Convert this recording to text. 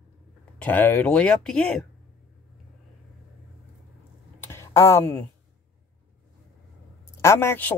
Totally up to you. I'm actually